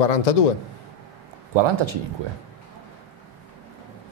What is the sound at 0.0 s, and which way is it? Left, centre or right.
Speech, left.